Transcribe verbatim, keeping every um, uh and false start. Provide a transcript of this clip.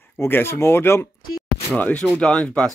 We'll get some more done. Right, this is all Diane's bath.